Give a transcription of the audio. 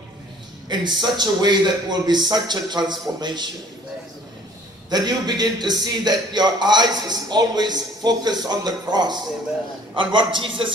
In such a way that will be such a transformation that you begin to see that your eyes is always focused on the cross, on what Jesus.